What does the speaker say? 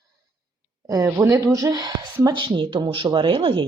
Вони дуже смачні, тому що варила я.